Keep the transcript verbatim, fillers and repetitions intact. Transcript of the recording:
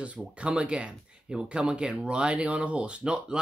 Will come again. He will come again riding on a horse, not like